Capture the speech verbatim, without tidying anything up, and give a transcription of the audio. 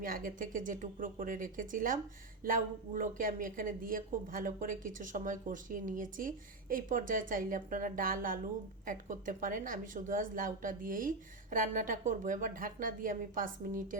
আগে থেকে যে টুকরো করে রেখেছিলাম লাউগুলোকে আমি এখানে দিয়ে খুব ভালো করে কিছু সময় কষিয়ে নিয়েছি। এই পর্যায়ে চাইলে আপনারা ডাল আলু অ্যাড করতে পারেন, আমি শুধু আজ লাউটা দিয়েই রান্নাটা করব। এবার ঢাকনা দিয়ে আমি পাঁচ মিনিটের।